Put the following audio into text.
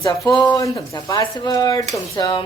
तुमचा फोन, तुमचा पासवर्ड, तुमचं.